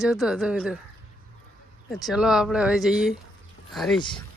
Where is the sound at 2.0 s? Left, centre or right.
Centre.